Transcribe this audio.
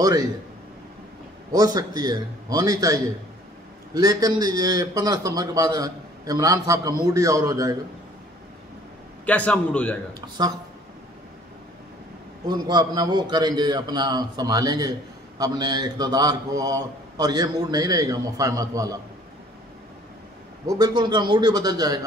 हो रही है, हो सकती है, होनी चाहिए, लेकिन ये 15 सितंबर के बाद इमरान साहब का मूड ही और हो जाएगा। कैसा मूड हो जाएगा? सख्त। उनको अपना वो करेंगे, अपना संभालेंगे अपने इक़्तिदार को, और ये मूड नहीं रहेगा मुफाहमत वाला, वो बिल्कुल उनका मूड ही बदल जाएगा।